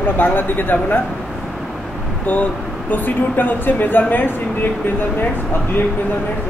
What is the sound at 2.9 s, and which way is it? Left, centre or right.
A man's voice, left.